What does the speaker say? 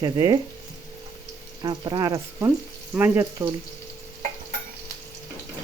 அது அப்புறம் அரை ஸ்பூன் மஞ்சத்தூள்.